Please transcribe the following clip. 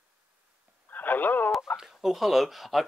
Hello? Oh, hello. I've